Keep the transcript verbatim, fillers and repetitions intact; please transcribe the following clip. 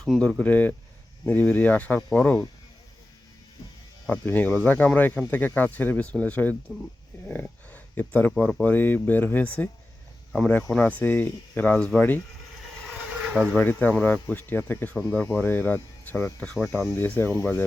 সুন্দর করে নিরিবিলি আসার পরও পাতি ভেঙে গেল। যাক, আমরা এখান থেকে কাজ সেরে বিসমিল্লাহ সহিত ইফতারের পর পরই বের হয়েছি। আমরা এখন আছি রাজবাড়ি। রাজবাড়িতে আমরা কুষ্টিয়া থেকে সন্ধ্যার পরে রাত সাড়ে আটটার সময় টান দিয়েছি। এখন বাজে।